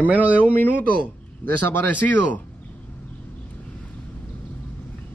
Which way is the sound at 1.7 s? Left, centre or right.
Left.